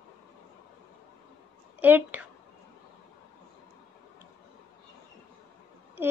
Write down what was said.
It.